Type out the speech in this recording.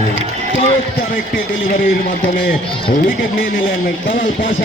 চমৎকার একটি ডেলিভারির মাধ্যমে উইকেট নিয়ে নিলেন কামাল পাশা।